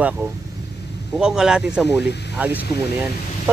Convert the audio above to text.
Ko, kukuha ko kalahati sa muli, hagis ko muna yan.